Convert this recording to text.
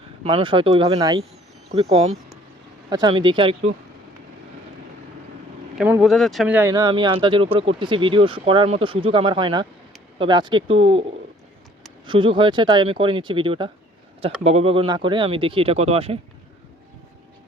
মানুষ হয়তো ওইভাবে নাই, খুবই কম। আচ্ছা, আমি দেখি আর একটু কেমন বোঝা যাচ্ছে আমি জানি না, আমি আন্দাজের উপরে করতেছি, ভিডিও করার মতো সুযোগ আমার হয় না, তবে আজকে একটু সুযোগ হয়েছে তাই আমি করে নিচ্ছি ভিডিওটা। আচ্ছা, বগর বগর না করে আমি দেখি এটা কত আসে।